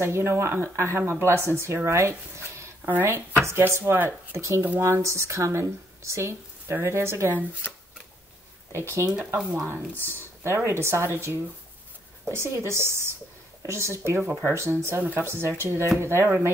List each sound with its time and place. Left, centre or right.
0.0 s speech: right
2.8 s speech: right
4.4 s speech: right
8.7 s speech: right
9.1 s speech: right
9.4 s speech: centre
10.4 s speech: right